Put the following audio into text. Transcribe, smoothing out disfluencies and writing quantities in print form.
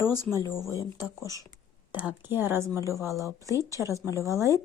Розмальовуємо також. Так, я розмалювала обличчя, розмалювала і